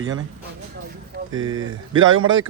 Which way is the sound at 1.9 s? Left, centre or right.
Right.